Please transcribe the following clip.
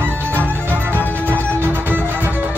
(no speech)